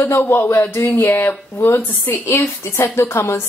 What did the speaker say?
Don't know what we're doing here. We want to see if the Tecno Camon